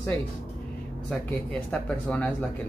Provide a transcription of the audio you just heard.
6. O sea que esta persona es la que